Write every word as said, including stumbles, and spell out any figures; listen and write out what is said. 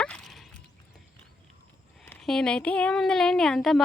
ఇదైతే ఏముందిలేండి, అంతా.